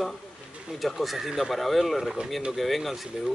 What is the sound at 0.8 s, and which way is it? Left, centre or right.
Speech, centre.